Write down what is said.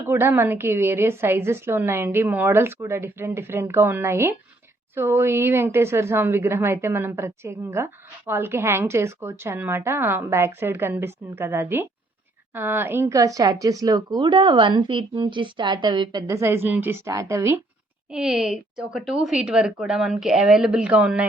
కూడా మనకి వేరియస్ సైజెస్లో ఉన్నాయండి. మోడల్స్ కూడా డిఫరెంట్ డిఫరెంట్గా ఉన్నాయి. సో ఈ వెంకటేశ్వర స్వామి విగ్రహం అయితే మనం ప్రత్యేకంగా వాళ్ళకి హ్యాంగ్ చేసుకోవచ్చు అనమాట. బ్యాక్ సైడ్ కనిపిస్తుంది కదా అది. ఇంకా స్టాచ్యూస్లో కూడా 1 ఫీట్ నుంచి స్టార్ట్ అవి, పెద్ద సైజు నుంచి స్టార్ట్ అవి ఒక 2 ఫీట్ వరకు కూడా మనకి అవైలబుల్గా ఉన్నాయి.